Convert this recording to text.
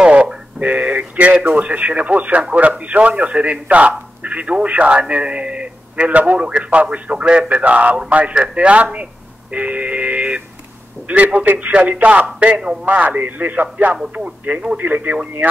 Chiedo, se ce ne fosse ancora bisogno, serenità, fiducia nel lavoro che fa questo club da ormai 7 anni. Le potenzialità, bene o male, le sappiamo tutti, è inutile che ogni